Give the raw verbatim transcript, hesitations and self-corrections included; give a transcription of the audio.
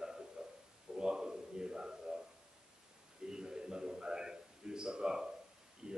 Foglalkozni. Nyilván ez a évnek egy nagyon meleg időszaka, így.